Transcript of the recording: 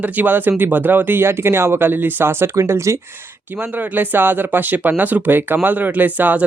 नंतरची बाजार समिती भद्रावती या ठिकाणी आवक आलेली 66 क्विंटलची. किमान दर भेटले 6550 रुपये, कमाल दर भेटले 6.